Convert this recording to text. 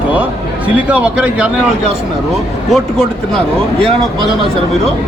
Silica ఒకరే general చేస్తున్నారు, court court తిన్నారు. ఏమైనా ఒక పదం రాశారు మీరు?